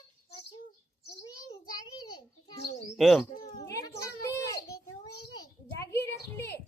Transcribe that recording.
એમ. જાગીર એટલી.